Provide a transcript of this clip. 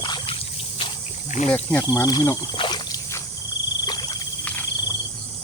หลังแรกแหกมันพี่น้อง